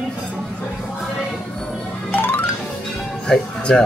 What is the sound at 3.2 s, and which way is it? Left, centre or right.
Music, centre.